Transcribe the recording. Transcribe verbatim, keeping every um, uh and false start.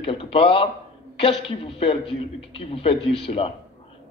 Quelque part. Qu'est-ce qui vous fait dire, qui vous fait dire cela?